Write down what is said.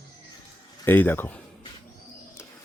এই দেখো।